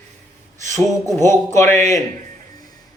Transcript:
সুখ ভোগ করেন।